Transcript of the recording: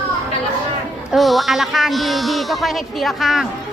เอออันละข้างดีดีก็ค่อยให้ทีละข้าง